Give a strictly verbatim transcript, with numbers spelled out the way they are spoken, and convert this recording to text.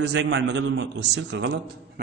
الذي يجمع المجال والسلك غلط.